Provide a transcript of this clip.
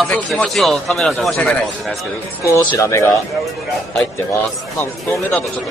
そうですね、ちょっとカメラじゃ映らないかもしれないですけど、少しラメが入ってます。まあ、遠目だとちょっと。